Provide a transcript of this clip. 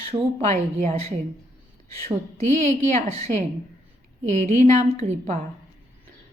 সোপা এগিয়ে আসেন, সত্যিই এগিয়ে আসেন। এরই নাম কৃপা।